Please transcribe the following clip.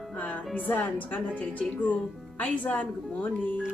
Izan sekarang dah jadi cikgu. Hi Izan, good morning.